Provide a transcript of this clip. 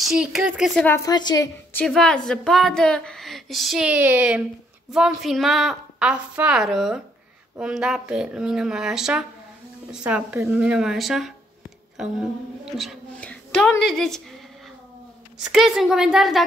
Și cred că se va face ceva zăpadă și vom filma afară. Vom da pe lumină mai așa sau pe lumină mai așa sau așa. Doamne, deci scrieți în comentarii dacă